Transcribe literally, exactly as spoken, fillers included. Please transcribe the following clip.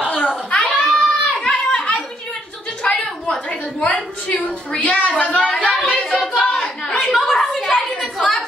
I, I, I think we should do it. Just, just try to do it once. Okay, so one, two, three, four, Yes, that's what I'm trying to five, six, seven, eight, nine. Wait, Mama, have we tried doing the clap?